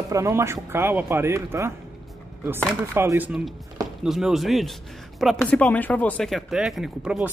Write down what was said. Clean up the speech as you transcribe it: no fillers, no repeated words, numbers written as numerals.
Para não machucar o aparelho, tá? Eu sempre falo isso nos meus vídeos, principalmente para você que é técnico, para você.